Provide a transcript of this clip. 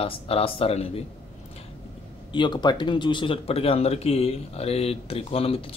రాస్తారనేది. ఈ యొక్క పట్టికను చూసేటప్పటికీ అందరికీ అరే త్రికోణమితి.